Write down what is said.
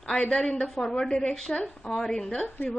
either in the forward direction or in the reverse.